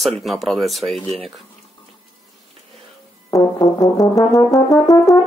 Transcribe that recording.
Абсолютно оправдывает своих денег.